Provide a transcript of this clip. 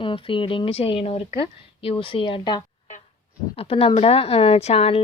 Feeding ചെയ്യണവർക്ക് use ചെയ്യാം കേട്ടോ. അപ്പം നമ്മുടെ ചാനൽ.